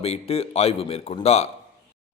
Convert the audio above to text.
பார்வையிட்டு ஆய்வு மேற்கொண்டார்.